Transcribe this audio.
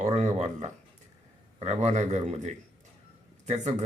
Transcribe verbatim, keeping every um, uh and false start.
औरंगाबादला रबानगरमध्ये त्याचं.